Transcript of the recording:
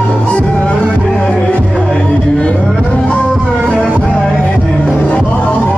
Söyle gel gül efendim.